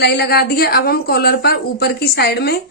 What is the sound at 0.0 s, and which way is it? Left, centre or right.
A woman's voice, left.